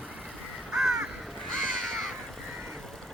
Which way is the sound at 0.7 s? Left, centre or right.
Centre.